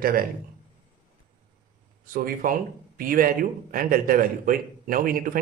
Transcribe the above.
Value. So we found p value and delta value, but now we need to find